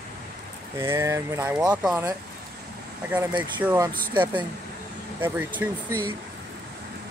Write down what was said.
And when I walk on it, I got to make sure I'm stepping every 2 feet.